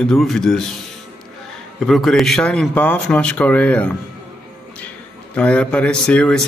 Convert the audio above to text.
Dúvidas. Eu procurei Shining Path North Korea. Então aí apareceu esse.